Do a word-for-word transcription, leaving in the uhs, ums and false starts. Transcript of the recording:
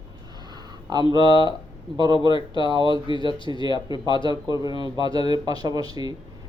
আমরা বরাবর একটা আওয়াজ দিয়ে যাচ্ছি যে আপনি বাজার করবেন এবং বাজারের পাশাপাশি।